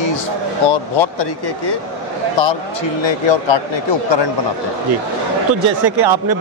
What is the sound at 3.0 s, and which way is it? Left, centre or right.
Speech, left.